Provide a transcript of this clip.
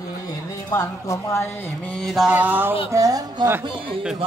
นี่มันก็ไม่มีดาวแขนของพี่